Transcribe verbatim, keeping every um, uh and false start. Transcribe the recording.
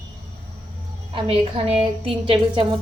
আমি এখানে তিন টেবিল চামচ।